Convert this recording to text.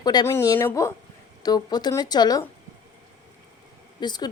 করে আমি নিয়ে নেব। তো প্রথমে চলো বিস্কুট।